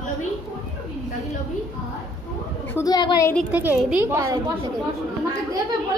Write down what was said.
শুধু একবার এই দিক থেকে এই দিক আর এই দিক থেকে। তোমাকে দেবে।